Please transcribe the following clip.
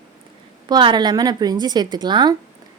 இப்போது அரை லெமனை பிழிஞ்சு சேர்த்துக்கலாம்.